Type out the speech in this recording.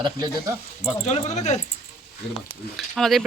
আমাদের।